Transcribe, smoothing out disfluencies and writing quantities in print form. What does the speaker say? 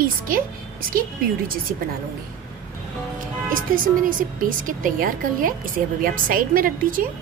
Piece के इसकी एक प्यूरी जैसी बना लूँगी। इस तरह से मैंने इसे पीस के तैयार कर लिया है। इसे अब अभी आप साइड में रख दीजिए।